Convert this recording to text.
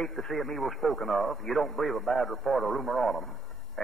Hate to see 'em evil spoken of. You don't believe a bad report or rumor on 'em.